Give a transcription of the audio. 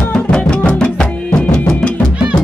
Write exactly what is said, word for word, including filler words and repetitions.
Reconocí.